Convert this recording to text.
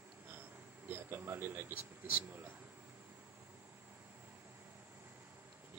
Nah, dia kembali lagi seperti semula.